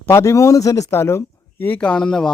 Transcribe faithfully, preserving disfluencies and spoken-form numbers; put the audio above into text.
പതിമൂന്ന് സെൻറ്റ് സ്ഥലവും ഈ കാണുന്ന.